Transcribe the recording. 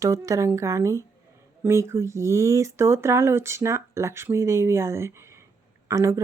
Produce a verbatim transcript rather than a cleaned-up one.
అష్టోత్తరం కానీ, మీకు ఏ స్తోత్రాలు వచ్చినా లక్ష్మీదేవి అనుగ్రహం.